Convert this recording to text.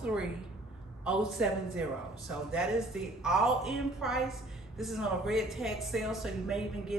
3070. So that is the all-in price. This is on a red tag sale, so you may even get